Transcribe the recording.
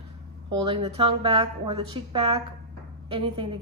Holding the tongue back or the cheek back, anything to